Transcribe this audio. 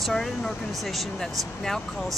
Started an organization that's now called